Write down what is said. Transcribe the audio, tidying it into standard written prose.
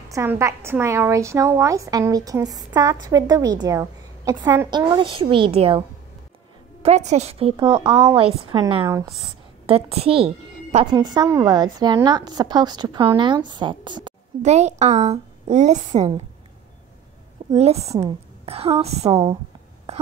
So I'm back to my original voice and we can start with the video. It's an English video. British people always pronounce the T, but in some words we are not supposed to pronounce it. They are listen, listen, castle,